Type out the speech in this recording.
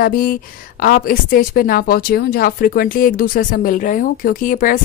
अभी आप इस स्टेज पे ना पहुंचे हो जहां आप फ्रिक्वेंटली एक दूसरे से मिल रहे हो, क्योंकि ये पेयर।